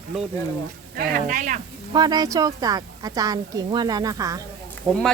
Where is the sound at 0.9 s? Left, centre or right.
Right.